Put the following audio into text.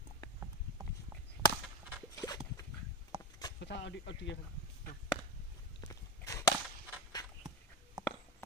ଆଉ ଟିକେ। ହଁ।